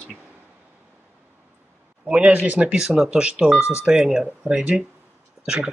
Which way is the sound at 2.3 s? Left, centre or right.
Right.